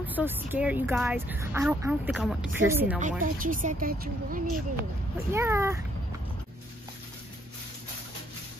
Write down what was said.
I'm so scared, you guys. I don't think I want the piercing no more. I thought you said that you wanted it. But yeah.